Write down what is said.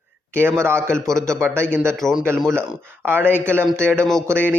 கேமராக்கள் பொருத்தப்பட்ட இந்த ட்ரோன்கள் மூலம் அடைக்கலம் தேடும் உக்ரைனிய.